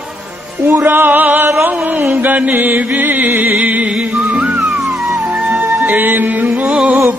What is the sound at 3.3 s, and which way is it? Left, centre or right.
Music, right.